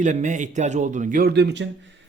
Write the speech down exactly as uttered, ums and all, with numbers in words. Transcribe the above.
Bilgilenmeye ihtiyacı olduğunu gördüğüm için.